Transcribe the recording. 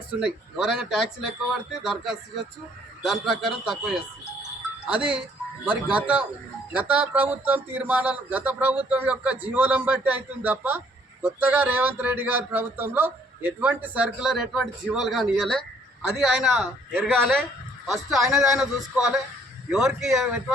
ఉన్నాయి. ఎవరైనా ట్యాక్సీలు ఎక్కువ పడితే దరఖాస్తు చేయొచ్చు, దాని ప్రకారం తక్కువ చేస్తుంది. అది మరి గత ప్రభుత్వం తీర్మానాలు, గత ప్రభుత్వం యొక్క జీవోలను బట్టి అవుతుంది తప్ప కొత్తగా రేవంత్ రెడ్డి గారి ప్రభుత్వంలో ఎటువంటి సర్క్యులర్, ఎటువంటి జీవోలు కానీ ఇవ్వలే. అది ఆయన ఎరగాలి. ఫస్ట్ ఆయనది ఆయన చూసుకోవాలి. ఎవరికి ఎటువంటి.